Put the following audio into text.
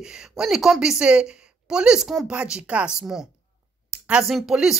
When e come be say police come barge the car small, as in police.